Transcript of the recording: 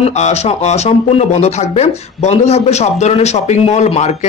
সম্পূর্ণ বন্ধ থাকবে। বন্ধ থাকবে সব ধরনের shopping mall, market.